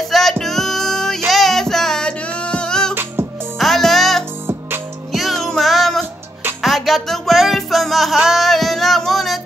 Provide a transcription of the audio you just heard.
I do, yes I do. I love you, mama. I got the words from my heart and I wanna.